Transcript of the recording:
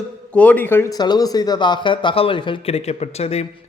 கோடிகள் செலவு செய்ததாக தகவல்கள் கிடைக்கப்பெற்றது.